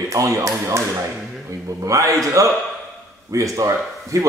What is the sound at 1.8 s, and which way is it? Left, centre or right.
Speech, right.